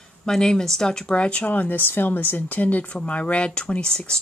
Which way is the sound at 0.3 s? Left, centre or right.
Centre.